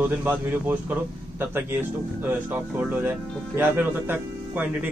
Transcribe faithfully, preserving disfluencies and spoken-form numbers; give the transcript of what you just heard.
दो दिन बाद वीडियो पोस्ट करो, तब तक ये stock stock sold हो जाए, या फिर हो सकता है क्वांटिटी।